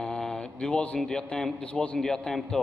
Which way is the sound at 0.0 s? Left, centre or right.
Centre.